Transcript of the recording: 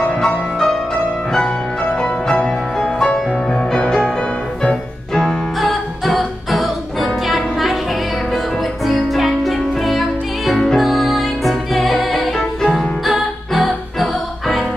Oh, oh, oh, look at my hair. What do can compare with mine today? Oh, oh, oh, I've